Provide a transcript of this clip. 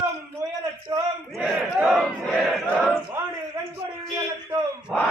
உயரட்டும், வானில் வெண்கொடி உயரட்டும்.